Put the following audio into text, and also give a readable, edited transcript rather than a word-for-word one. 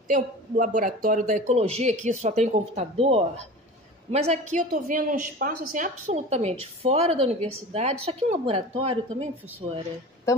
Tem o laboratório da ecologia, que só tem computador. Mas aqui eu estou vendo um espaço assim, absolutamente fora da universidade. Isso aqui é um laboratório também, professora?